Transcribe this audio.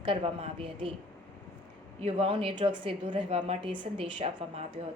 કરવામાં આવી હતી. યુવાઓને ડ્રગ્સથી દૂર રહેવા માટે સંદેશ આપવામાં આવ્યો હતો.